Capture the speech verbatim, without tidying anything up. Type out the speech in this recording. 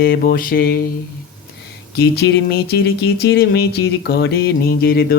বসে, কিচির মিচির কিচির মিচির করে নিজের।